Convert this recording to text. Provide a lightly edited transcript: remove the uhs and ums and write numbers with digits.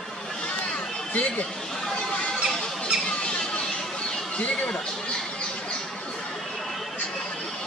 ठीक है, ठीक है बेटा।